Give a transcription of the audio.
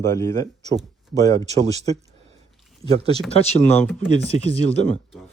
Sandalyeyle çok bayağı bir çalıştık. Yaklaşık kaç yıl Namık bu? 7-8 yıl değil mi?